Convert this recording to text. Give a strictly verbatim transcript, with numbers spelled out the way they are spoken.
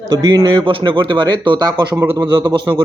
তো বিভিন্ন প্রশ্ন করতে পারে। তো তাকওয়া সম্পর্কে তোমাদের যত প্রশ্ন।